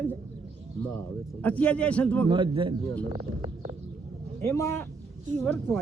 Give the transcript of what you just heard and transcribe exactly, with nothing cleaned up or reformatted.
અત્યારે જાય સંત વખત એમાં એ વર્તવા.